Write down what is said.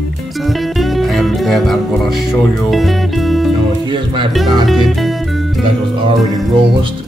And then I'm gonna show you, now here's my plantain that was already roasted.